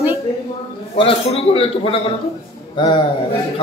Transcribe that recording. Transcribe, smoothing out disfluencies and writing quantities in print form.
ওরা শুরু করলে একটু ফটো করো তো। হ্যাঁ।